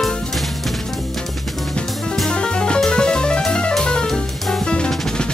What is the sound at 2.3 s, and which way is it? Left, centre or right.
Music, left.